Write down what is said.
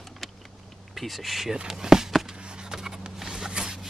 Piece of shit.